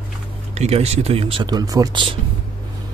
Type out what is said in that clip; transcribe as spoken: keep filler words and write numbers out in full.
Okay guys, ito yung sa twelve volts.